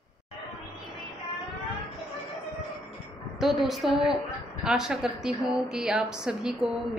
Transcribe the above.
तो दोस्तों, आशा करती हूँ कि आप सभी को।